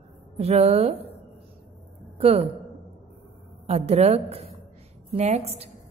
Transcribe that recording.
R, K, adrak. Next.